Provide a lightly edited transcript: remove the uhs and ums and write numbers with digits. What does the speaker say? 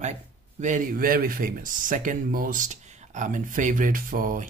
Right? Very, very famous. Second most favorite for